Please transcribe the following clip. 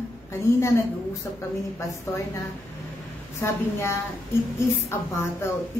Kanina nag-uusap kami ni Pastor na sabi niya, it is a battle.